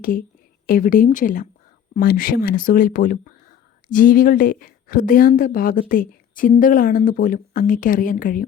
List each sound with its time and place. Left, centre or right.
0.0 s speech: left